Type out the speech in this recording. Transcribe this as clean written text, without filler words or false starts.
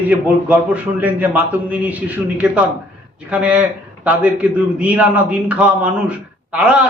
যে গল্প শুনলেন যে মাতঙ্গিনী শিশু নিকেতন, যেখানে তাদেরকে দিন আনা দিন খাওয়া মানুষ, তারা